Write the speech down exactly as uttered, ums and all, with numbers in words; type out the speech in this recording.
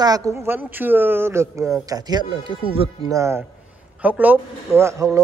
Ta cũng vẫn chưa được cải thiện ở cái khu vực là hốc lốp, đúng không ạ? Hốc lốp.